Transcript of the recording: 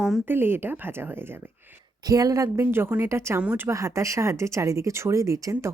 কম তেলে এটা ভাজা হয়ে যাবে। খেয়াল রাখবেন, যখন এটা চামচ বা হাতার সাহায্যে চারিদিকে ছড়িয়ে দিচ্ছেন তখন।